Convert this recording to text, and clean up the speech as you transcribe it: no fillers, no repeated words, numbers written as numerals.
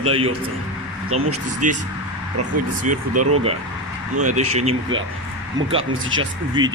Дается, потому что здесь проходит сверху дорога, но это еще не МКАД. МКАД мы сейчас увидим.